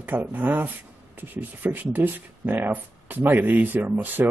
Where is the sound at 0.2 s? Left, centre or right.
Right.